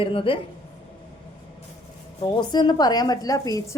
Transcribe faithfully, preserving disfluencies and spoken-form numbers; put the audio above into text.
വരുന്നത്. റോസ് എന്ന് പറയാൻ പറ്റില്ല, പീച്ച്.